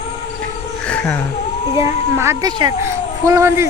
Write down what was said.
হ্যাঁ। এই যে মাদ্রাসার ফুলবন্দি।